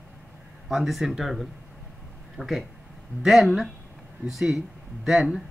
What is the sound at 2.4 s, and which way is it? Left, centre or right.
Speech, centre.